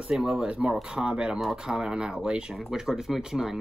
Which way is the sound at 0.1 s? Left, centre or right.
Centre.